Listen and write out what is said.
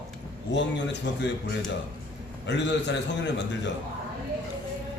5학년에 중학교에 보내자. 18살에 성인을 만들자.